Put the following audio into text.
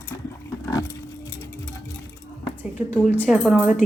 আচ্ছা, একটু তুলছে এখন আমাদের।